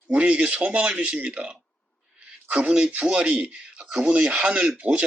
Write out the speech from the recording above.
우리에게 소망을 주십니다. 그분의 부활이 그분의 하늘 보좌.